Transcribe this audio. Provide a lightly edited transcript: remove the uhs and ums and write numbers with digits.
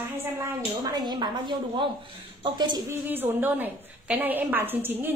Hay xem like nhớ mã này nhà em bán bao nhiêu đúng không? Ok chị Vi Vi dồn đơn này. Cái này em bán 99.000.